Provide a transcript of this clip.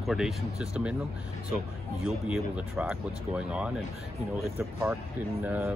Coordination system in them, so you'll be able to track what's going on. And you know, if they're parked in